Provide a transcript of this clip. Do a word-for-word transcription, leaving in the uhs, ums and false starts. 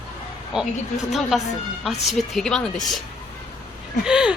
어, 부탄가스. 아, 집에 되게 많은데, 씨.